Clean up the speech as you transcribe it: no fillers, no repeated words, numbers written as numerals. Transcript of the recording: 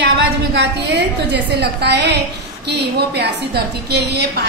आवाज में गाती है तो जैसे लगता है कि वो प्यासी धरती के लिए।